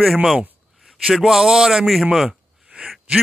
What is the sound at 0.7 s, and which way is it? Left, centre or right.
A man's voice, centre.